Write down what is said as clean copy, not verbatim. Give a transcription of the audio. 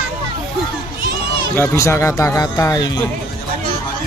Nggak bisa kata-kata ini.